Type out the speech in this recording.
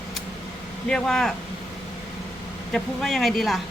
เรียกว่า จะพูดว่ายังไงดีล่ะ